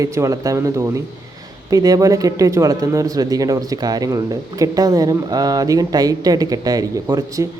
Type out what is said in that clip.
വെച്ച് വളർത്താമെന്ന് തോന്നി. അപ്പോൾ ഇതേപോലെ കെട്ടി വെച്ച് വളർത്തുന്നവർ ശ്രദ്ധിക്കേണ്ട കുറച്ച് കാര്യങ്ങളുണ്ട്. കെട്ടാൻ നേരം അധികം ടൈറ്റായിട്ട് കെട്ടാതിരിക്കുക, കുറച്ച്.